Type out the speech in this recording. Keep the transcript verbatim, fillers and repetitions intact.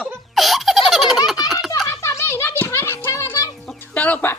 તમે એના બેહા રાખ્યા વગર. તારો.